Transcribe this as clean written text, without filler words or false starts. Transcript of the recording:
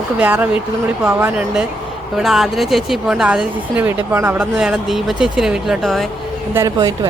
നമുക്ക് വേറെ വീട്ടിലും കൂടി പോകാനുണ്ട്. ഇവിടെ ആതിര ചേച്ചി പോകണ്ട, ആതിര ചേച്ചീന്റെ വീട്ടിൽ പോകണം. അവിടെ നിന്ന് വേണം ദീപ ചേച്ചീന്റെ വീട്ടിലോട്ട് പോകാൻ. എന്തായാലും പോയിട്ട് വരാം.